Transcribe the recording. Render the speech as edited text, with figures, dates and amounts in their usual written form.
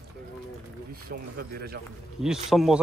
100 so'm bo'lsa berajaqmiz. 100 so'm bo'lsa.